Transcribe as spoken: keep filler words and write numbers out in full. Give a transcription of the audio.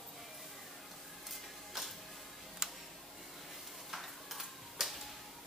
(no speech)